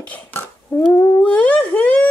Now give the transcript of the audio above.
Woohoo!